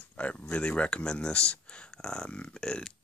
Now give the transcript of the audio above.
I really recommend this. It